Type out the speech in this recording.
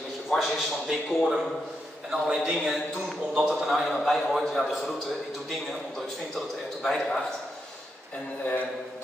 Beetje wars is van decorum en allerlei dingen doen omdat het er nou eenmaal bij hoort. Ja, de groeten. Ik doe dingen omdat ik vind dat het ertoe bijdraagt. En